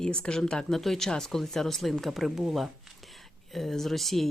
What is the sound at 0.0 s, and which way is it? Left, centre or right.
Speech, centre.